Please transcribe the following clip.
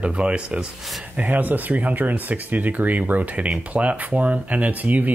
devices. It has a 360-degree rotating platform, and it's UV